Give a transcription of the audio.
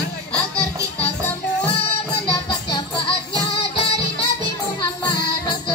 Agar kita semua mendapat syafaatnya dari Nabi Muhammad.